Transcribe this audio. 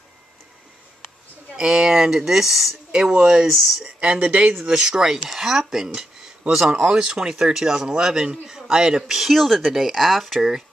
And the day that the strike happened was on August 23rd, 2011. I had appealed it the day after.